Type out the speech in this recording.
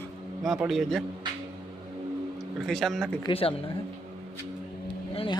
માં પડી છે, ખિસ્સામાં નાખી, ખિસ્સામાં નાખી એની.